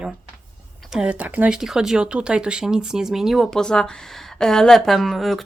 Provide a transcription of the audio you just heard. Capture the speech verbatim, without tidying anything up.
Tak, no jeśli chodzi o tutaj, to się nic nie zmieniło poza lepem,